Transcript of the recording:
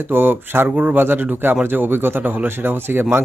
তো ষাঁড় গরুর বাজারে ঢুকে আমার যে অভিজ্ঞতাটা হলো সেটা হচ্ছে গিয়ে মাংস।